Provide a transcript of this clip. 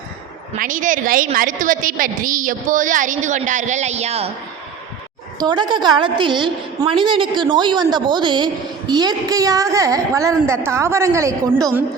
மனிதர்கள் மருத்துவத்தைப் பற்றி எப்போது அறிந்து கொண்டார்கள் ஐயா? தொடக்க காலத்தில் மனிதனுக்கு நோய் வந்தபோது இயற்கையாக வளர்ந்த தாவரங்களை கொண்டும்.